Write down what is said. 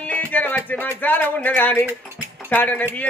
జ్వరం వచ్చి మంచాల ఉన్నదాని సాడన.